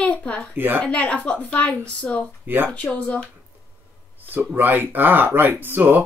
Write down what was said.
Paper. Yeah. And then I've got the vines, so it shows up. So, right, right. So,